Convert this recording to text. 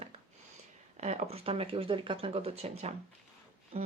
Oprócz tam jakiegoś delikatnego docięcia.